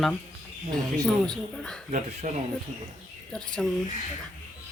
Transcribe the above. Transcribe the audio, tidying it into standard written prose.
নাম? ময়মনসিংহপাড়া। জটেশ্বর ময়মনসিংহপাড়া। জটেশ্বর।